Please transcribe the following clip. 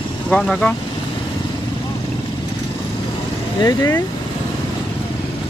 Gọn mà con. Đi đi.